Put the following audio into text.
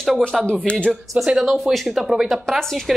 Tenham gostado do vídeo. Se você ainda não for inscrito, aproveita pra se inscrever.